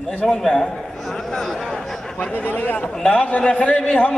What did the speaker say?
नहीं समझ में आया? नाज नखरे भी हम।